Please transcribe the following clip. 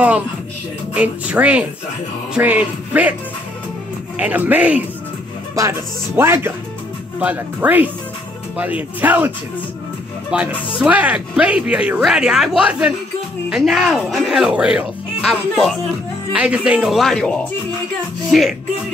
Entranced, transfixed, and amazed by the swagger, by the grace, by the intelligence, by the swag. Baby, are you ready? I wasn't. And now I'm head over heels. I'm fucked. I just ain't gonna lie to you all. Shit.